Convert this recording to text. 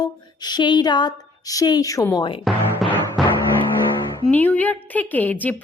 সেই রাত, সেই সময়। নিউ ইয়র্ক থেকে যে।